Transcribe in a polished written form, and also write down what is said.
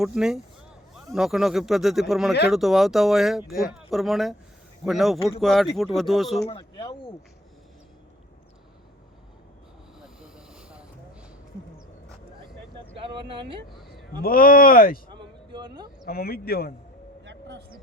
ફૂટની નોખી નોખી પદ્ધતિ પ્રમાણે ખેડૂતો વાવતા હોય છે. ફૂટ પ્રમાણે કોઈ 9 ફૂટ, કોઈ 8 ફૂટ, વધુ ઓછું. બસ, આમાં મૂકી દેવાનું.